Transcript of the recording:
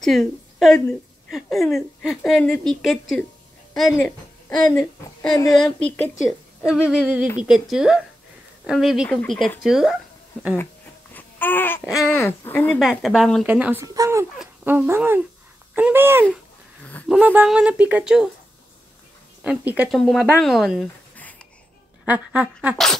Ano, ano, ano, Pikachu? Ano, ano, ano ang Pikachu? Ang baby, baby Pikachu? Ang baby kong Pikachu? Ah. Ah, ano ba? Tabangon ka na. O, sige, bangon. O, bangon. Ano ba yan? Bumabangon na Pikachu. Ang Pikachu bumabangon. Ah, ah, ah.